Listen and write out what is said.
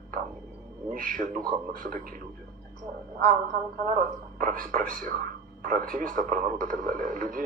Там нищие духом, но все-таки люди. А, там про народ. Про всех. Про активистов, про народ и так далее. Людей.